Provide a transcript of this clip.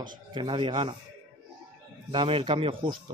Que nadie gana. Dame el cambio justo.